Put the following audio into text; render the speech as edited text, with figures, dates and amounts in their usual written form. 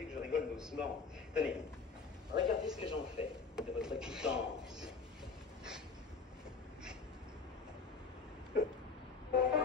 Que je rigole doucement. Tenez, regardez ce que j'en fais de votre quittance.